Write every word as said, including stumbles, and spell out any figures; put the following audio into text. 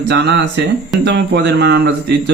জানা আছে। এনতম পদের মান আমরা যদি।